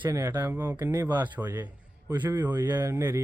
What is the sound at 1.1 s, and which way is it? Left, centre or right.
Speech, right.